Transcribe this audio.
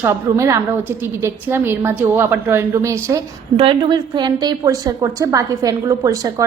সব রুমের। আমরা হচ্ছে টিভি দেখছিলাম, এর মাঝে ও আবার ড্রয়িং রুমে এসে ড্রয়িং রুমের ফ্যানটাই পরিষ্কার করছে, বাকি ফ্যানগুলো পরিষ্কার।